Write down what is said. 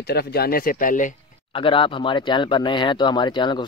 तरफ जाने से पहले अगर आप हमारे चैनल पर नए हैं तो हमारे चैनल को।